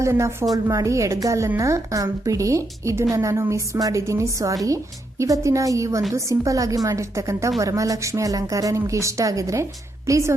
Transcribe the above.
Fold ಮಾಡಿ ಎಡಗಾಲನ್ನ ಬಿಡಿ. ಇದನ್ನ ನಾನು ಮಿಸ್ ಮಾಡಿದ್ದೀನಿ, ಸಾರಿ. ಇವತ್ತಿನ ಈ ಒಂದು ಸಿಂಪಲ್ ಆಗಿ ಮಾಡಿರ್ತಕ್ಕಂಥ ವರಮಹಾಲಕ್ಷ್ಮಿ ಅಲಂಕಾರ ನಿಮಗೆ ಇಷ್ಟ ಆಗಿದ್ರೆ ಪ್ಲೀಸ್.